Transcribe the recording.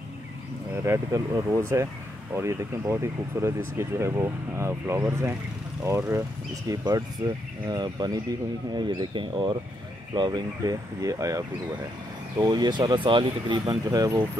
Red colour रोज़ है और ये देखें बहुत ही खूबसूरत इसके जो है वो फ्लावर्स हैं और इसकी बड्स बनी भी हुई हैं, ये देखें, और फ्लावरिंग पे ये आया भी हुआ है। तो ये सारा साल ही तकरीबन जो है वो।